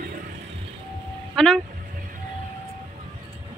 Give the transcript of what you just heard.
Anang.